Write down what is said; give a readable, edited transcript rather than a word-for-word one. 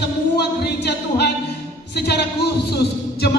Semua gereja Tuhan, secara khusus jemaat.